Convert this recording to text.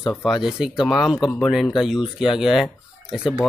जैसे तमाम कंपोनेंट का यूज़ किया गया है। ऐसे बहुत।